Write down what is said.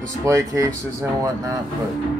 Display cases and whatnot, but